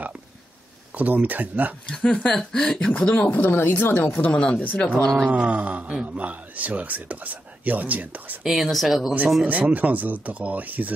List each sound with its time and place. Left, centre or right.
0.9 s speech: right
1.9 s speech: centre
3.3 s speech: left
4.3 s speech: centre
5.2 s speech: right
8.5 s speech: centre
9.4 s speech: right